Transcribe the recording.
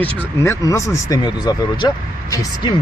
Nasıl istemiyordu Zafer Hoca? Keskin.